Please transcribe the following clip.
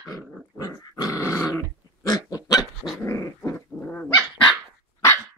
(no speech)